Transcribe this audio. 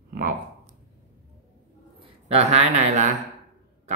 1. Rồi hai này là.